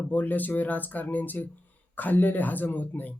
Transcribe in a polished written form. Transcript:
बोलल्याशिवाय राजकारण्यांचे खाल्लेले हजम होत नाही.